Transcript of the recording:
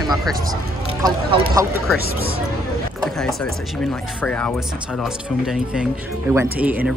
My crisps. Hold the crisps. Okay, so it's actually been like 3 hours since I last filmed anything. We went to eat in a